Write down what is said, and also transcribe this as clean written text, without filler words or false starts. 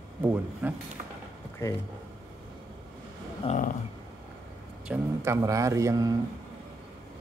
4ណា។ OK អញ្ចឹងកាមេរ៉ារៀង។